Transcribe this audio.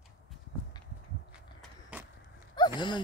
Hemen.